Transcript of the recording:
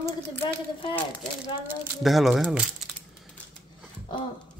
Look at the back of the pack. There's Déjalo, déjalo. Oh.